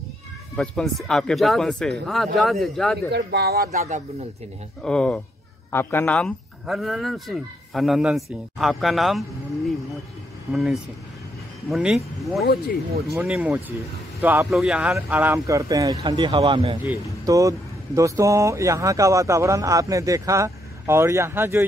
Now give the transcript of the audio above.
बचपन से, आपके बचपन से? हाँ, ज्यादा बाबा दादा बनलथिन है। ओ, आपका नाम? हरनंदन सिंह। हरनंदन सिंह। आपका नाम? मुन्नी मोची। मुन्नी सिंह। मुन्नी मोची। मुन्नी मोची। तो आप लोग यहाँ आराम करते हैं ठंडी हवा में। जी। तो दोस्तों, यहाँ का वातावरण आपने देखा और यहाँ जो।